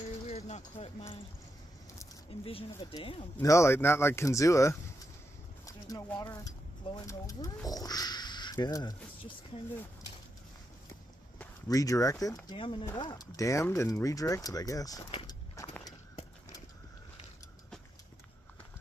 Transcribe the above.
Very weird, not quite my envision of a dam. No, like not like Kinzua. There's no water flowing over. Yeah. It's just kind of redirected? Damming it up. Dammed and redirected, I guess.